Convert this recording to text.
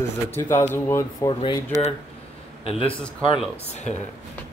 This is a 2001 Ford Ranger, and this is Carlos.